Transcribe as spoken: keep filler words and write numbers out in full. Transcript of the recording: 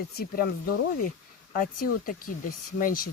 Ці прям здорові, а ці отакі десь менші.